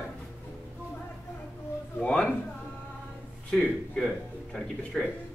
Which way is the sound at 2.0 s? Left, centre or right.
Centre.